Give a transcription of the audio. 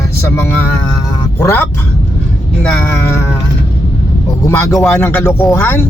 Sa mga kurap na o gumagawa ng kalokohan.